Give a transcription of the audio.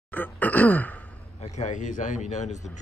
Okay, here's Amy, known as the